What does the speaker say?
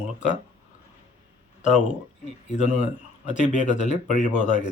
ಮೂಲಕ ತಾವು ಇದನ್ನು ಅತಿ ಬೇಗದಲ್ಲಿ ಪಡೆಯಬಹುದಾಗಿದೆ.